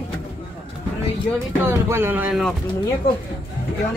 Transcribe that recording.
Pero yo he visto, bueno, en los muñecos.